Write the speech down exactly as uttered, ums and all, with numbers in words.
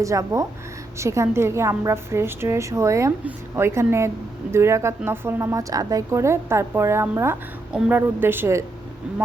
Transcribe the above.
যাব। সেখান থেকে আমরা ফ্রেশ ট্রেশ হয়ে ওইখানে দুই রাকাত নফল নামাজ আদায় করে তারপরে আমরা উমরার উদ্দেশ্যে।